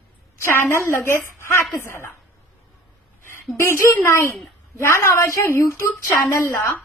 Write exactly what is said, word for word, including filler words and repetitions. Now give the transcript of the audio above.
Channel लगेच hack झाला. DG nine या नावाच्या युट्यूब चॅनलला.